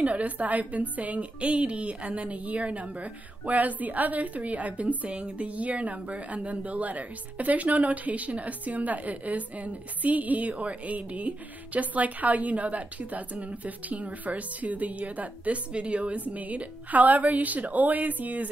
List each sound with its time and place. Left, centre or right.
0.0 s a woman's voice: right